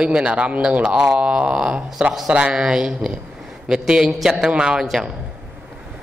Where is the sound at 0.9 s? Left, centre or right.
Centre.